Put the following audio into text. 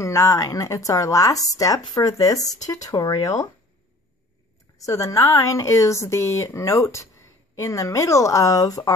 9. It's our last step for this tutorial. So the 9 is the note in the middle of